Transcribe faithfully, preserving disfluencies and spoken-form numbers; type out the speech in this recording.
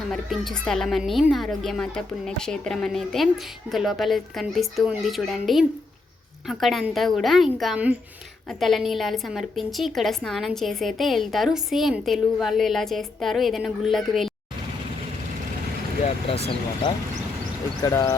సమర్పించు స్థలం అని ఆరోగ్యమాత పుణ్యక్షేత్రం అని అయితే ఇంకా లోపల కనిపిస్తూ ఉంది చూడండి. అక్కడంతా కూడా ఇంకా తలనీలాలు సమర్పించి ఇక్కడ స్నానం చేసి అయితే వెళ్తారు. సేమ్ తెలుగు వాళ్ళు ఎలా చేస్తారో ఏదైనా గుళ్ళకి వెళ్ళి. ఇదే అడ్రస్ అనమాట ఇక్కడ.